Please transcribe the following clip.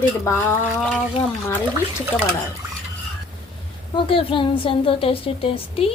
ఇది బాగా మరిగి చిక్కబడాలి. ఓకే ఫ్రెండ్స్, ఎంతో టేస్టీ టేస్టీ.